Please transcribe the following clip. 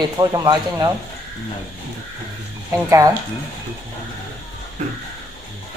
ធ្វើចម្លើយចេញនៅអញកាល។